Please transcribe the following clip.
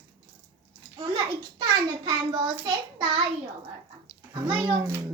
Ama iki tane pembe olsaydı daha iyi olurdu. Ama yok.